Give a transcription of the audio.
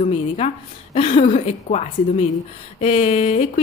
Domenica, è quasi domenica, e